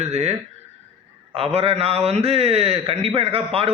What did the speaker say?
அவரை நான் வந்து கண்டிப்பாக எனக்காக பாடுவார்.